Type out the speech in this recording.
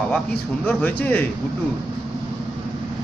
বাবা কি সুন্দর হয়েছে গুড্ডু।